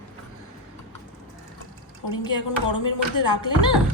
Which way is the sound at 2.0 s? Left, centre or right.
Left.